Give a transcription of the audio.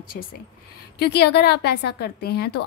अच्छे से, क्योंकि अगर आप ऐसा करते हैं तो।